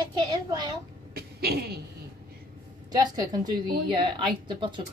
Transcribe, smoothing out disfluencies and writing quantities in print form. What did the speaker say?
It as well. Jessica can do the butter.